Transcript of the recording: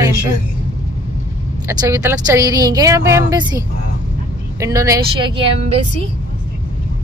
अच्छा, अभी तक चली रही है क्या यहाँ पे एम्बेसी? इंडोनेशिया की एम्बेसी।